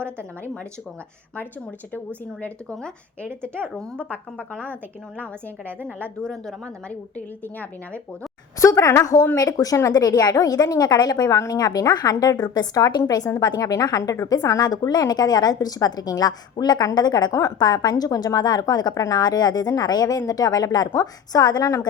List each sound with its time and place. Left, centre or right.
1.9 s a woman's voice: left
7.2 s speech: left
8.6 s a woman's voice: left
9.4 s a woman's voice: left
11.3 s a woman's voice: left
17.3 s a woman's voice: left